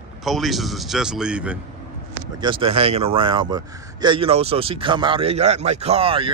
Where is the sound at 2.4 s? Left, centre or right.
Right.